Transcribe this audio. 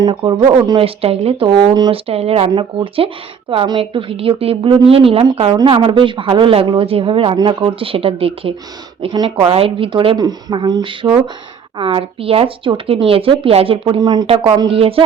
রান্না করব অন্য স্টাইলে। তো অন্য স্টাইলে রান্না করছে, তো আমি একটু ভিডিও ক্লিপগুলো নিয়ে নিলাম, কারণ না আমার বেশ ভালো লাগলো যেভাবে রান্না করছে সেটা দেখে। এখানে কড়াইয়ের ভিতরে মাংস আর পেঁয়াজ চটকে নিয়েছে, পেঁয়াজের পরিমাণটা কম দিয়েছে।